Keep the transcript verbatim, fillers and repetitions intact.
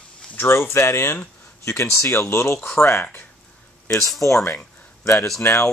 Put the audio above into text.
Drove that in. You can see a little crack is forming that is now